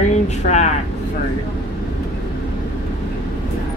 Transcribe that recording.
Train track for.